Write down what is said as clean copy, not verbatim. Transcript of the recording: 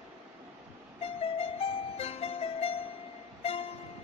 (no speech)